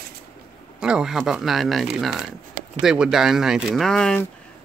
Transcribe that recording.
Oh, how about $9.99? They were $9.99.